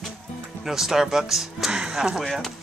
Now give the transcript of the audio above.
No Starbucks halfway up.